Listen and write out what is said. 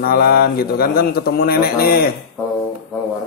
Kenalan gitu kan, kan ketemu nenek nih. Kalau.